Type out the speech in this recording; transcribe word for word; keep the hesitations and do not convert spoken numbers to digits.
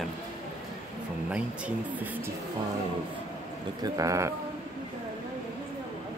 From nineteen fifty-five. Look at that.